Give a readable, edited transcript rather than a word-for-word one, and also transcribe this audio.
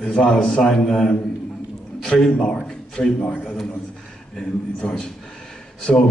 War sein Trademark, I don't know in Deutsch. So.